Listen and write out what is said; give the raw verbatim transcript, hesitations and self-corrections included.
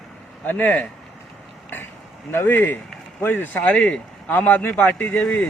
અને નવી કોઈ સારી આમ આદમી પાર્ટી જેવી.